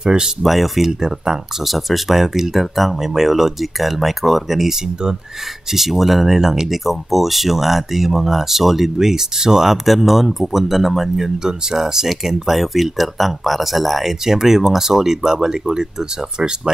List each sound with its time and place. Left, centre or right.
0.0 s speech: right
0.4 s speech: centre
1.0 s speech: right
1.6 s speech: centre
8.9 s speech: centre
9.8 s speech: centre; by 16.7 s right